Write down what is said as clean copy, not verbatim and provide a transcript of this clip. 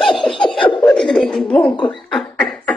What did they debunk?